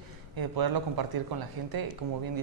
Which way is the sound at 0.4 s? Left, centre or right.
Right.